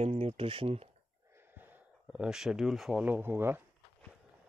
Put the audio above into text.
Nutrition schedule follow होगा।